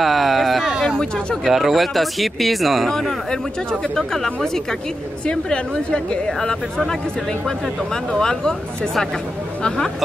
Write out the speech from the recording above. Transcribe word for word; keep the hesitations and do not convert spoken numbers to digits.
El muchacho que las revueltas hippies, no. No, no, no. El muchacho que toca la música aquí siempre anuncia que a la persona que se le encuentre tomando algo se saca. Ajá.